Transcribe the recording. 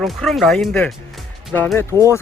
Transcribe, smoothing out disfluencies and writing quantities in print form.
그런 크롬 라인들, 그 다음에 도어.